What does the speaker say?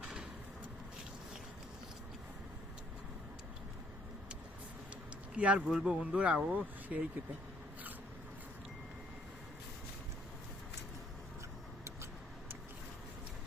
কি আর বলবো বন্ধুরা, ও সেই খেতে।